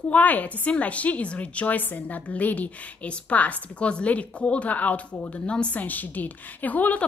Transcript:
quiet. It seemed like she is rejoicing that the lady is passed because the lady called her out for the nonsense she did. A whole lot of